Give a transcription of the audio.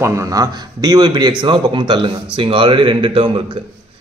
பண்ணணும்னா dy by dx தான் ஒரு பக்கம் தள்ளுங்க. ஸோ இங்கே ஆல்ரெடி ரெண்டு டேர்ம் இருக்குது.